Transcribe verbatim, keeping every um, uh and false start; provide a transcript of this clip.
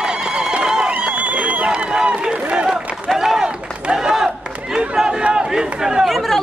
İmralı'ya bir selam.